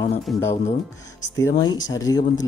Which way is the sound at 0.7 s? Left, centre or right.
Left.